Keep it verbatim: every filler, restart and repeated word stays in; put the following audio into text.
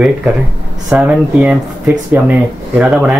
Wait कर रहे हैं। Seven P M fix पे हमने इरादा बनाया।